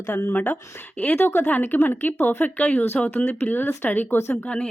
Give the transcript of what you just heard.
అనమాట. ఏదో ఒక దానికి మనకి పర్ఫెక్ట్గా యూజ్ అవుతుంది. పిల్లల స్టడీ కోసం కానీ.